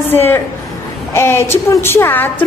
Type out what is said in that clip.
Ser tipo um teatro.